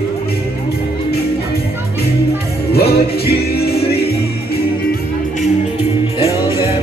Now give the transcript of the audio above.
Oh, Judy, tell them.